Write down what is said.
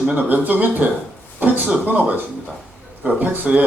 왼쪽 밑에 팩스 번호가 있습니다. 그 팩스에.